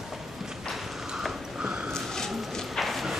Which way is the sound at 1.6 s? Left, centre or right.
Right.